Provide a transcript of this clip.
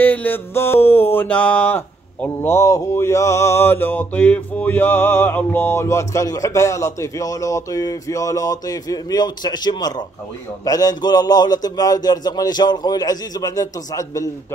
للظنى. الله يا لطيف يا الله. الوالد كان يحبها يا لطيف يا لطيف يا لطيف 129 مرة. قوية والله. بعدين تقول الله لطيف مع يرزق من يشاء القوي العزيز، وبعدين تصعد.